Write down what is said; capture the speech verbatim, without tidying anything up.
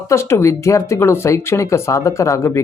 ಮತ್ತಷ್ಟು ವಿದ್ಯಾರ್ಥಿಗಳು ಶೈಕ್ಷಣಿಕ ಸಾಧಕರಾಗಬೇಕು.